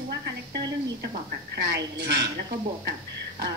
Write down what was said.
ว่า character เรื่องนี้จะเหมาะกับใครอะไรอย่างเงี้ยแล้วก็บวกกับ